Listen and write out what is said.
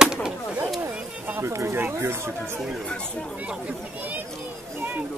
Que le gars gueule ce qu'il faut.